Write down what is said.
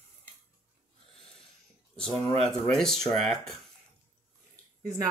So when we're at the racetrack, He's not.